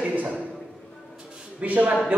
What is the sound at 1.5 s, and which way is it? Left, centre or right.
Speech, right.